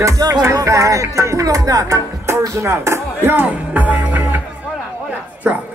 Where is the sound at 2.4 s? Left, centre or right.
Right.